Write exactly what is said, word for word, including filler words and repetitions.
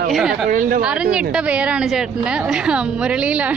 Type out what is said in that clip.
അറിഞ്ഞിട്ട പേരാണ് ചേട്ടന്, മുരളിയിലാണ്.